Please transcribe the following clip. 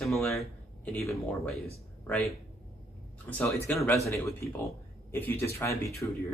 Similar in even more ways, right? So it's going to resonate with people if you just try and be true to